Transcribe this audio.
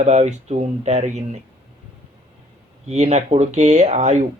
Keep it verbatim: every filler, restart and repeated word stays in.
భావిస్తూ ఉంటారు ఈయన్ని. ఈయన కొడుకే ఆయు.